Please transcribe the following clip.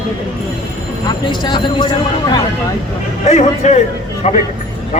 এই হচ্ছে সাবেক।